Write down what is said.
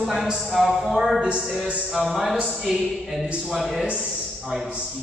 Times 4, this is minus 8, and this one is, okay,